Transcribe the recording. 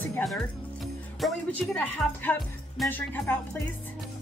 Together. Romy, would you get a half cup measuring cup out, please?